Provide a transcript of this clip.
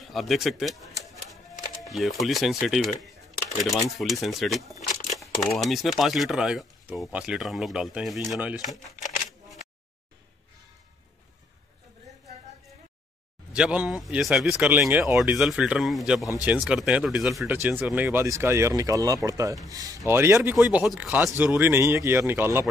आप देख सकते हैं ये फुली सेंसिटिव है, advance fully sensitive. तो हम इसमें 5 लीटर आएगा, तो 5 लीटर हम लोग डालते हैं अभी इंजन ऑयल इसमें। जब हम ये सर्विस कर लेंगे और डीजल फिल्टर जब हम चेंज करते हैं तो diesel filter change करने के बाद इसका एयर निकालना पड़ता है, और एयर भी कोई बहुत खास ज़रूरी नहीं है कि एयर निकालना पड़े।